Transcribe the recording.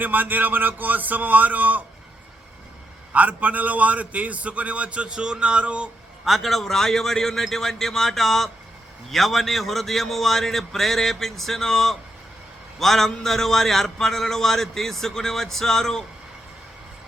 మందిరమున కోసం వారు అర్పణలు వారు తీసుకుని వచ్చుచున్నారు. అక్కడ వ్రాయబడి ఉన్నటువంటి మాట, ఎవని హృదయము వారిని ప్రేరేపించెనో వారందరూ వారి అర్పణలను వారు తీసుకుని వచ్చారు.